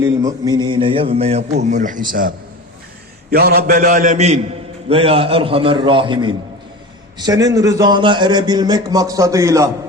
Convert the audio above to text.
للمؤمنين يوم يقوم الحساب. Ya Rabbel Alemin ve ya Erhamer Rahimin. Senin rızana erebilmek maksadıyla.